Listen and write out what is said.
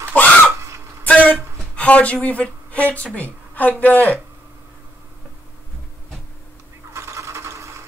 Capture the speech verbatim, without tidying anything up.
Damn it! How'd you even hit me? Hang there!